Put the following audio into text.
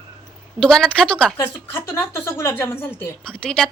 दुकानात खातो का? कसं खातो ना तसं गुलाबजामुन झालं ते. फक्त की त्यात.